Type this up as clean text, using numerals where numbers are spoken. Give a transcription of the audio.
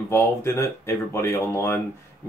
Involved in it, everybody online.